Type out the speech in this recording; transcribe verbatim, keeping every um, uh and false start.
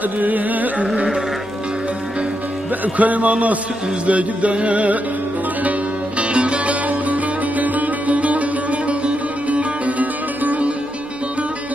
Ben kayma nasıl yüzde gideyim.